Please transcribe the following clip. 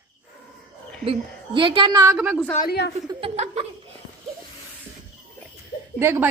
ये क्या नाक में घुसा लिया? देख भाई।